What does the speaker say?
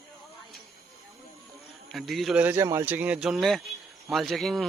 DG চলে এসেছে মাল চেকিংয়ের জন্যে। মাল চেকিং।